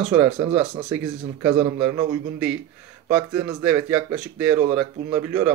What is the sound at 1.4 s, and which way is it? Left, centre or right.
Speech, centre.